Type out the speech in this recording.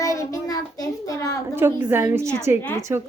Böyle bir not defteri aldım. Çok güzelmiş 120 yaprak. çiçekli çok.